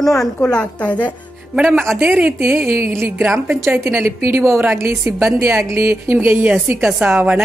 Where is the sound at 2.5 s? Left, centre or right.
Right.